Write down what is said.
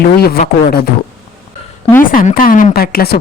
ఇవ్వకూడదు. మీ సంతానం పట్ల.